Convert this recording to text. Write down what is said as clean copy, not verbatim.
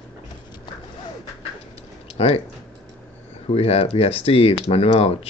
All right, who we have? We have Steve, Manuel,